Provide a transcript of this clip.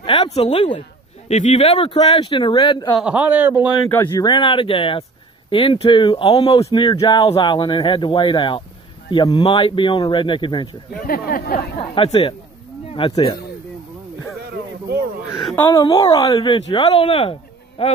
Absolutely. If you've ever crashed in a hot air balloon because you ran out of gas into almost near Giles Island and had to wait out, you might be on a redneck adventure. That's it. That's it. On a moron adventure. I don't know.